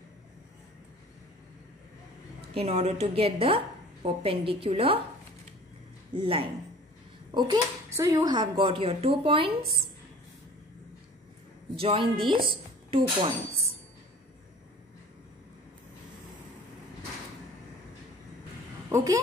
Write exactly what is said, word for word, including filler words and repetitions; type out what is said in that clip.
in order to get the perpendicular line. Okay, so you have got your two points. Join these two points. Okay.